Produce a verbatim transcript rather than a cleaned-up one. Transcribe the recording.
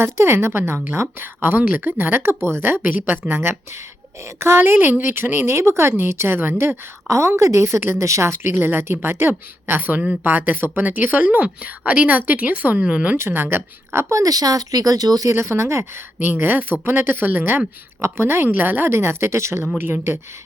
கர்த்தர் என்ன பண்ணாங்களாம், அவங்களுக்கு நடக்க போகிறத வெளிப்படுத்தினாங்க. காலையில் எந்திரிச்சோன்னே நேபுகாத்நேச்சார் வந்து அவங்க தேசத்தில் இருந்த சாஸ்திரிகள் எல்லாத்தையும் பார்த்து, நான் சொன் பார்த்த சொப்பனத்தையும் சொல்லணும், அதன் அர்த்தத்தையும் சொல்லணும்னு சொன்னாங்க. அப்போ அந்த சாஸ்திரிகள் ஜோசியர்லாம் சொன்னாங்க, நீங்கள் சொப்பனத்தை சொல்லுங்கள், அப்போ தான் எங்களால் அதன் அர்த்தத்தை சொல்ல முடியும்ன்ட்டு.